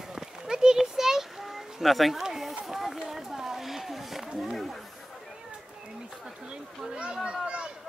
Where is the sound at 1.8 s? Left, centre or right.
Centre.